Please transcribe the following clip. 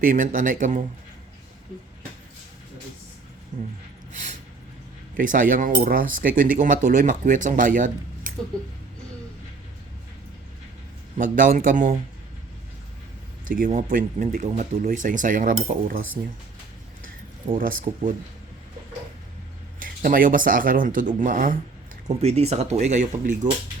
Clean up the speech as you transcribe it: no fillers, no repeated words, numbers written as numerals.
Payment anay kamo. Kay sayang ang oras. Kay kung hindi ko matuloy, makwits ang bayad. Mag-down ka mo. Sige, mga appointment, di ko matuloy. Sayang-sayang ra mo ka oras niyo. Oras ko pod. Tamayo ba sa akaron hantod ugma ah. Kung pwede isa ka tuig ayo pagligo.